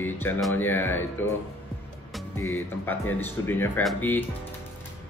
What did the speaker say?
Channelnya itu, di tempatnya, di studionya Ferdi.